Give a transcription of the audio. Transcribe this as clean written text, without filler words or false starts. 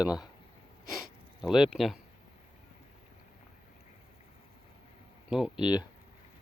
Липня. Ну і